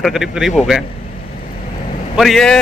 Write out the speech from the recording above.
करीब करीब हो गए। पर ये।